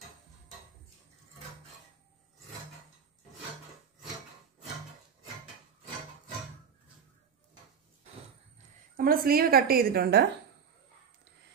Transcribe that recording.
നമ്മൾ sleeve cut ചെയ്തിട്ടുണ്ട്.